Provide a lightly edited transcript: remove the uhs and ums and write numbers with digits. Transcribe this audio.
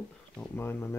Don't mind my